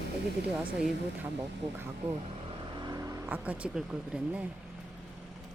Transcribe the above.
애기들이 와서 일부 다 먹고 가고, 아까 찍을 걸 그랬네.